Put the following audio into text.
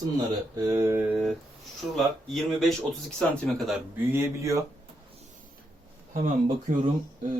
Kısımları şuralar 25-32 santime kadar büyüyebiliyor. Hemen bakıyorum.